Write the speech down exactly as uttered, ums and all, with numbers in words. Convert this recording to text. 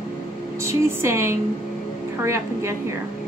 She's saying, hurry up and get here.